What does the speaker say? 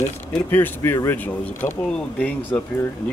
It appears to be original. There's a couple of little dings up here, and you